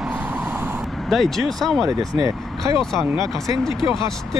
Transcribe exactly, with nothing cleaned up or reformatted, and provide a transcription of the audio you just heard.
だいじゅうさんわでですね、かよさんが河川敷を走って